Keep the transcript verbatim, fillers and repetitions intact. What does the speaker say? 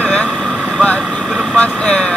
Eh. Sebab minggu lepas eh.